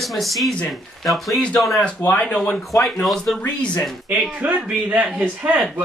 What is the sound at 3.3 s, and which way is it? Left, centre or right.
Speech, centre.